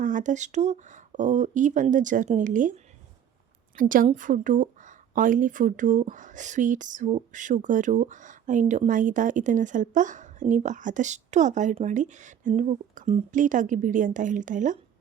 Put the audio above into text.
ಆದಷ್ಟು ಈ ಒಂದು ಜರ್ನಿಲಿ junk food, oily food, sweets, sugar and ಮೈದಾ ಇದನ್ನು ಸ್ವಲ್ಪ ನೀವು ಆದಷ್ಟು ಅವಾಯ್ಡ್ ಮಾಡಿ. ನಾನು ಕಂಪ್ಲೀಟಾಗಿ ಬಿಡಿ ಅಂತ ಹೇಳ್ತಾಯಿಲ್ಲ.